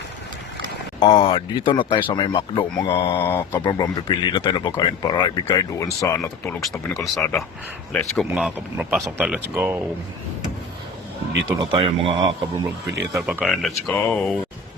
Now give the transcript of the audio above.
Dito na tayo sa may McDo, mga kabrombrom, pipili na tayo ng pagkain para ibigay doon sa natutulog sa tabi ng kalsada. Let's go, mga kabrombrom, pasok tayo, let's go. Dito na tayo, mga kabrombrom, pipili tayo ng pagkain, let's go.